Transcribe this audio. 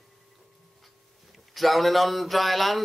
Drowning on dry land.